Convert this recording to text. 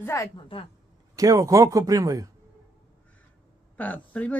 Zajedno, da. Kevo, koliko primaju? Pa primaju.